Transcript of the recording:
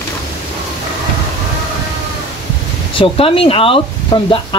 So coming out from the